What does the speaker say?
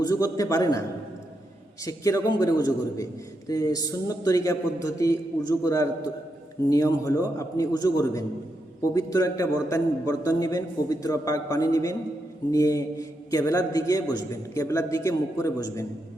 উজু করতে পারে না, সে কীরকম করে উজু করবে? তো সুন্নত তরিকা পদ্ধতি উজু করার নিয়ম হলো, আপনি উজু করবেন, পবিত্র একটা বর্তন নেবেন, পবিত্র পাক পানি নেবেন, নিয়ে কেবলার দিকে বসবেন, কেবলার দিকে মুখ করে বসবেন।